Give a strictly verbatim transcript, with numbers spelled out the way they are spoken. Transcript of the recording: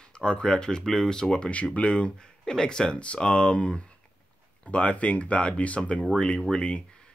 Arc reactor is blue, so weapons shoot blue. It makes sense. Um, but I think that'd be something really, really